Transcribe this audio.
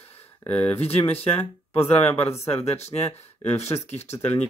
Widzimy się. Pozdrawiam bardzo serdecznie wszystkich czytelników.